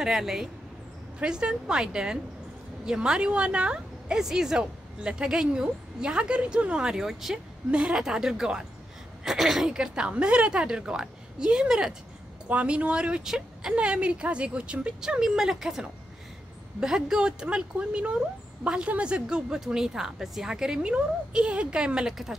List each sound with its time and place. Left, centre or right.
0.0 s a woman's voice: centre
13.7 s a woman's voice: centre